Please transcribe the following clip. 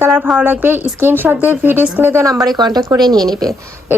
Colour ভালো লাগবে screenshot দিয়ে ভিডিও স্ক্রিনে দেওয়া নাম্বারে কন্ট্যাক্ট করে নিয়ে নেবে।